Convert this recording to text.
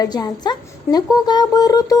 ज्यांचा. नको घाबरू तू.